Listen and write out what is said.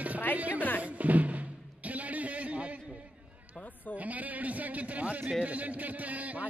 Price कितना है? खिलाड़ी है 500। हमारे उड़ीसा की तरफ से रिप्रेजेंट करते हैं।